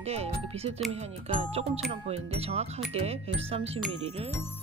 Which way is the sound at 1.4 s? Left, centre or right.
Right.